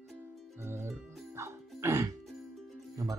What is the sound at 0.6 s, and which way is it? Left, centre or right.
Music, right.